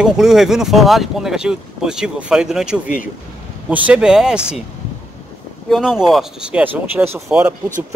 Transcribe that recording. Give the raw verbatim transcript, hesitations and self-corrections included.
Concluiu o review, não falou nada de ponto negativo e positivo, eu falei durante o vídeo. O C B S, eu não gosto, esquece, vamos tirar isso fora. Putz, o